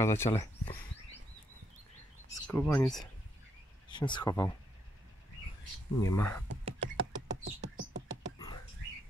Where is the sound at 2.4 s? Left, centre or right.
Centre.